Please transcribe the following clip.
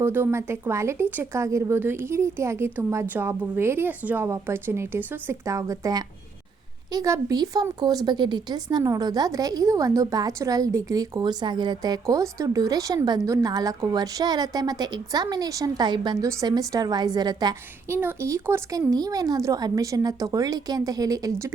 ಮತ್ತು quality check ಆಗಿರ್ಬೋದು, ಈ ರೀತಿಯಾಗಿ ತುಂಬ various job opportunities ಸಿಗ್ತಾ ಹೋಗುತ್ತೆ. ಈಗ B.Pharm course ಬಗ್ಗೆ ಡೀಟೇಲ್ಸ್ನ ನೋಡೋದಾದರೆ, ಇದು ಒಂದು bachelor degree course ಆಗಿರುತ್ತೆ. ಕೋರ್ಸ್ದು ಡ್ಯೂರೇಷನ್ ಬಂದು 4 ವರ್ಷ ಇರುತ್ತೆ ಮತ್ತು ಎಕ್ಸಾಮಿನೇಷನ್ ಟೈಪ್ ಬಂದು ಸೆಮಿಸ್ಟರ್ ವೈಸ್ ಇರುತ್ತೆ. ಇನ್ನು ಈ ಕೋರ್ಸ್ಗೆ ನೀವೇನಾದರೂ ಅಡ್ಮಿಷನ್ನ ತೊಗೊಳ್ಳಿಕ್ಕೆ ಅಂತ ಹೇಳಿ ಎಲಿಜಿಬಿಲಿಟಿ.